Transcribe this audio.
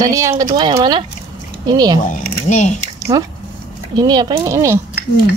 Tadi yang kedua yang mana? Ini ya? Ini. Hah? Ini apa ini? Ini.